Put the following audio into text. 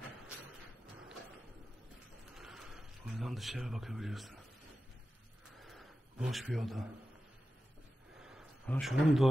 Buradan dışarı bakabiliyorsun. Boş bir oda. Ha, şuranın.